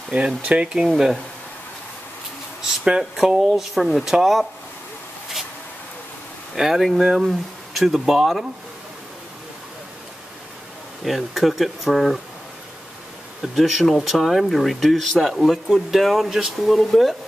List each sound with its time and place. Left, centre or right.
0.4 s speech: right
0.9 s speech: centre
2.8 s speech: centre
6.5 s speech: centre
11.1 s speech: centre
13.4 s speech: centre